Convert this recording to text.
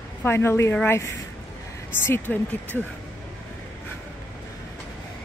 Finally arrived C22.